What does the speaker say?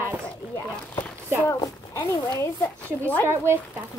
Yeah. So anyways, should we start with Bath